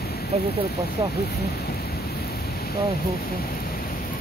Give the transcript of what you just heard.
Mas eu quero passar Rúfo. Ai, Rufo.